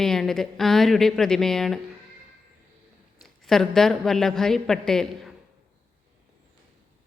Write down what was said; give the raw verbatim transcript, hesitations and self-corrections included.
യാണിത്. ആരുടെ പ്രതിമയാണ്? സർദാർ വല്ലഭായ് പട്ടേൽ.